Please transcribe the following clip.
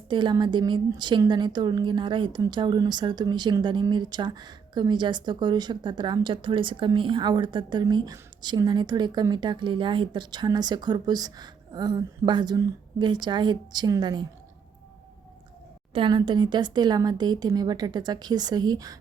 तेलामध्ये मी शेंगदाणे तळून घेणार आहे. तुमच्या आवडीनुसार तुम्ही शेंगदाणे, मिरच्या कमी जास्त करू शकता. तर आमच्यात थोडेसे कमी आवडतात, तर मी शेंगदाणे थोडे कमी टाकलेले आहेत. तर छान असे खरपूस भाजून घ्यायचे आहेत शेंगदाणे. त्यानंतर त्याच तेलामध्ये इथे मी बटाट्याचा खिसही.